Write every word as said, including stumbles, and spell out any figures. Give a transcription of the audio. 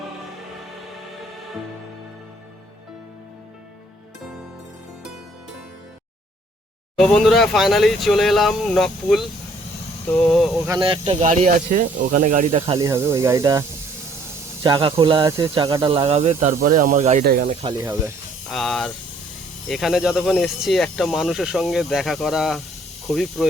তো বন্ধুরা, ফাইনালি চলে এলাম নকপুল। তো ওখানে একটা গাড়ি আছে, ওখানে গাড়িটা খালি হবে। ওই গাড়িটা চাকা খোলা আছে, চাকাটা লাগাবে, তারপরে আমার গাড়িটা এখানে খালি হবে। আর এখানে যতক্ষণ এসছি একটা মানুষের সঙ্গে দেখা করা খুবই প্রয়োজন।